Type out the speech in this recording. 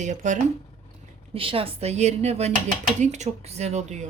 Yaparım. Nişasta yerine vanilya puding çok güzel oluyor.